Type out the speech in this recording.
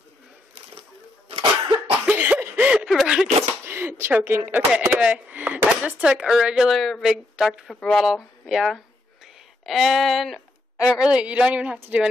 Veronica's choking. Okay, anyway, I just took a regular big Dr. Pepper bottle, yeah. And I don't really, you don't even have to do